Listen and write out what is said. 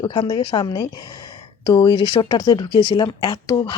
ওখান থেকে সামনেই। তো ওই রিসোর্টটাতে ঢুকেছিলাম, এত।